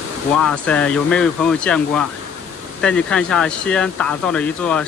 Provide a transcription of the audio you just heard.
哇塞，有没有朋友见过？带你看一下西安打造的一座。